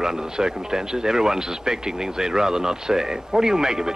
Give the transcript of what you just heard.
Under the circumstances, everyone suspecting things they'd rather not say. What do you make of it?